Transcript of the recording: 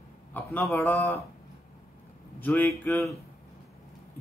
अपना भाड़ा जो एक।